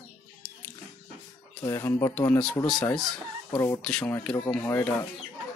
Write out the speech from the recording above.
তো এখন বর্তমানে ছোটো সাইজ, পরবর্তী সময় কীরকম হয় এটা।